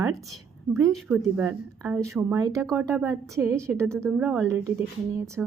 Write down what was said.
March বৃহস্পতিবার, আর সময়টা কটা বাজছে সেটা তো তোমরা অলরেডি দেখে নিয়েছো।